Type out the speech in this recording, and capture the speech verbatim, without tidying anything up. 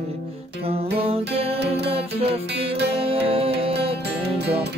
Come on, Jane, let's just do it. Jane, don't.